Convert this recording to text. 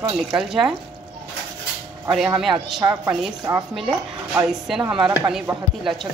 निकल जाए और ये हमें अच्छा पनीर साफ़ मिले और इससे ना हमारा पनीर बहुत ही लचक।